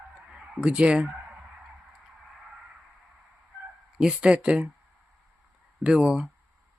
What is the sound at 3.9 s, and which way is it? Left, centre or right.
Speech, centre.